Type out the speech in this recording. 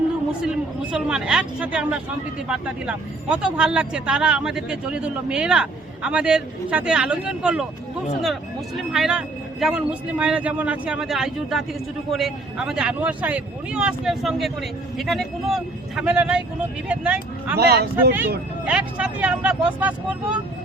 হিন্দু মুসলিম মুসলমান একসাথে আমরা সম্প্রীতির বার্তা দিলাম। কত ভাল লাগছে, তারা আমাদেরকে জড়িয়ে ধরলো, মেয়েরা আমাদের সাথে আলিঙ্গন করলো, খুব সুন্দর। মুসলিম ভাইরা যেমন আছে আমাদের আইজুরদা থেকে শুরু করে আমাদের আনোয়ার সাহেব, উনিও আসলেন সঙ্গে করে। এখানে কোনো ঝামেলা নাই, কোনো বিভেদ নাই, আমরা একসাথে আমরা বসবাস করব।